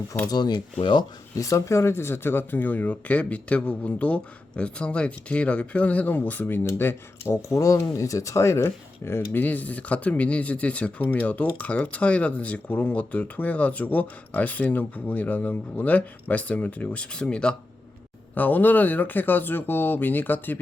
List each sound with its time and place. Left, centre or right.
1.5 s speech: left
1.9 s speech: left
7.4 s speech: left
9.3 s speech: left
18.3 s speech: left